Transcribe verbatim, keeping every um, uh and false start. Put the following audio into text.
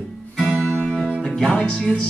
The galaxy.